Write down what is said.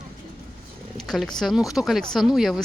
Ну, хто колекціонує, ви.